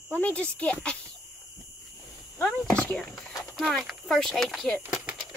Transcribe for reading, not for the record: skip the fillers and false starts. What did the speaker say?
Let me just get my first aid kit.